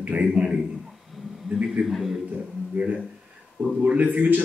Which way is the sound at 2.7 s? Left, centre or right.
Right.